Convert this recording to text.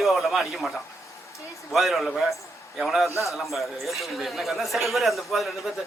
உள்ளவன் அடிக்க மாட்டான். போதையில் உள்ளவன் எவனா இருந்தால் அதெல்லாம் நம்ம ஏற்றுக்க முடியாது. என்ன காரணம், சில பேர் அந்த போதையில் இருந்து.